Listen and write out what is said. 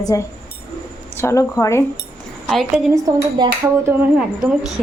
যায়। চলো ঘরে আরেকটা জিনিস তোমাদের দেখাবো, তো আমি একদমই খেয়ে।